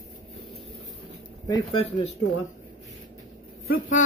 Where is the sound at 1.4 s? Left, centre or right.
Left.